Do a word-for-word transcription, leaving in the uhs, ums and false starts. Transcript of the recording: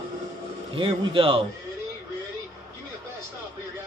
Here we go. Ready, ready. Give me a fast stop here, guys.